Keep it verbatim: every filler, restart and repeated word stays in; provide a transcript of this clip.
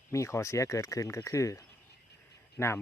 มีข้อเสียเกิดขึ้นก็คือ น้ำ